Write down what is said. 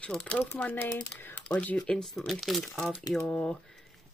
Pokemon name, or do you instantly think of your